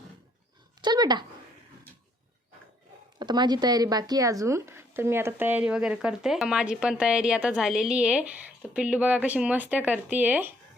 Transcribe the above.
चल बेटा, आता माझी तयारी बाकी आहे अजून, तर मी आता तयारी वगैरे करते. माझी पण तयारी आता झालेली आहे. तर पिल्लू बघा कशी मस्त्या करते.